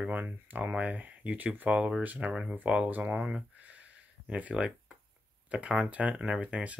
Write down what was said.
Everyone, all my YouTube followers and everyone who follows along. And if you like the content and everything.